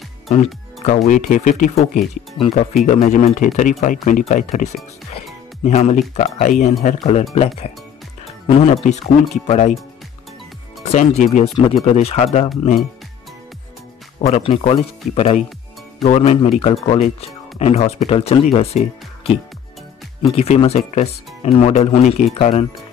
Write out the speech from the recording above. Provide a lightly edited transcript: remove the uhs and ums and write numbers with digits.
उनका वेट है 54 kg। उनका फिगर मेजरमेंट है 35, 25, 36। नेहा मलिक का eye and hair colour black है। उन्होंने अपनी स्कूल की पढ़ाई सेंट जेवियर्स मध्य प्रदेश हादा में और अपने कॉलेज की पढ़ाई government medical college and hospital Chandigarh से की। इनकी famous actress and model होने के कारण।